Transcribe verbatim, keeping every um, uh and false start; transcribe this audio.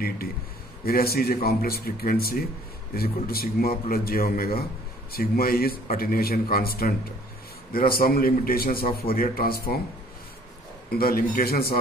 Dt, where S is a complex frequency, is equal to sigma plus j omega. Sigma is attenuation constant. There are some limitations of Fourier transform. The limitations are